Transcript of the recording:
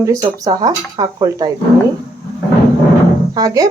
ಸೊಪ್ಪು ಸಹ ಹಾಕ್ಕೊಳ್ತಾ ಇದ್ದೀನಿ. ಹಾಗೆ.